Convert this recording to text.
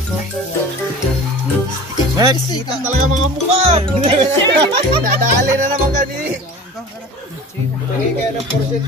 Next! Kita talaga mga mukha. Nadali na naman kami. Kaya ng porsyento.